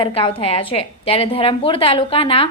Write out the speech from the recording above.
ગરકાવ થયા છે. ત્યારે ધરમપુર તાલુકાના